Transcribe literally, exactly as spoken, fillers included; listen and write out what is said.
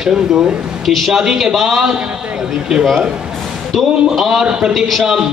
वचन दो कि शादी के बाद शादी के बाद तुम और प्रतीक्षा।